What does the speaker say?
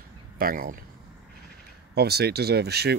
Bang on. Obviously it does overshoot